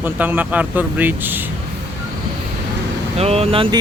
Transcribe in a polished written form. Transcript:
Puntang MacArthur Bridge. So nandito